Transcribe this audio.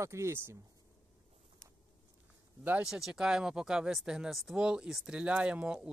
48. Далі чекаємо, поки вистигне ствол, і стріляємо.